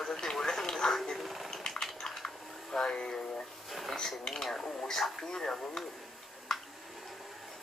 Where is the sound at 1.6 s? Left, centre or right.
Centre.